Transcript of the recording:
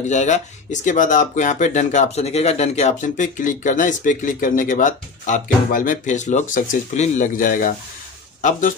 जाएगा। इसके बाद आपको यहाँ पे डन का ऑप्शन दिखेगा, डन के ऑप्शन पे क्लिक करना है। इस पे क्लिक करने के बाद आपके मोबाइल में face lock successfully लग जाएगा। अब दोस्तों।